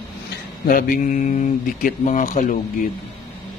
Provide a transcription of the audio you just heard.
Grabing dikit, mga kalugit.